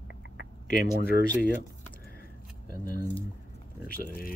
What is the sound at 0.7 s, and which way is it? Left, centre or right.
Speech, right.